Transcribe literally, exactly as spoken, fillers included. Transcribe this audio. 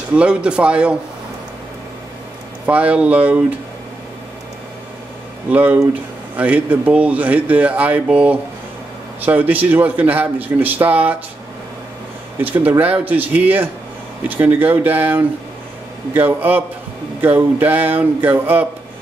Load the file, file load, load. I hit the bulls, I hit the eyeball. So this is what's gonna happen. It's gonna start. It's gonna, the router's here. It's gonna go down, go up, go down, go up.